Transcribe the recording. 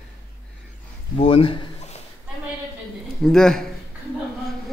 Bun. Hai mai repede. Da.